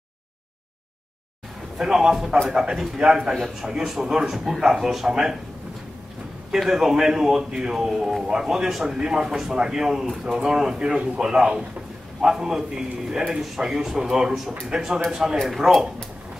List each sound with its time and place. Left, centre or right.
1.8 s a man's voice: centre
6.5 s a man's voice: centre